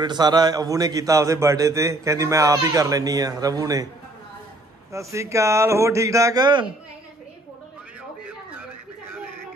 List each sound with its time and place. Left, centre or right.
0.0 s a man's voice: centre
4.9 s a man's voice: centre